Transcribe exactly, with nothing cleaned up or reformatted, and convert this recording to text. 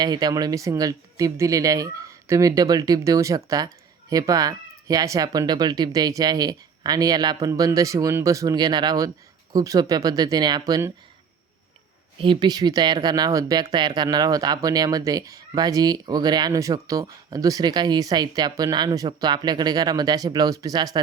आहे, त्यामुळे मी single tip दिलेली आहे. तुम्ही डबल टिप देऊ शकता. हे पहा, हे असे आपण डबल टिप द्यायचे आहे आणि याला आपण बंद शिवून बसवून घेणार आहोत. खूप सोप्या पद्धतीने आपण ही पिशवी तयार करणार आहोत, बॅग तयार करणार आहोत. आपण यामध्ये भाजी वगैरे आणू शकतो, दुसरे काही साहित्य आपण आणू शकतो. आपल्याकडे घरामध्ये असे ब्लाऊज पीस असतात.